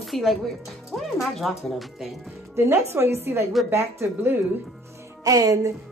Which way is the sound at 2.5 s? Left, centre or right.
Right.